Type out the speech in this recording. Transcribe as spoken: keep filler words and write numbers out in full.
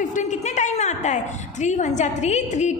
Fifteen कितने time में आता है? थ्री वन जा थ्री, थ्री।